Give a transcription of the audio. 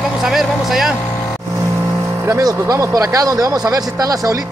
Vamos a ver, vamos allá. Mira, amigos, pues vamos por acá donde vamos a ver si están las jaulitas.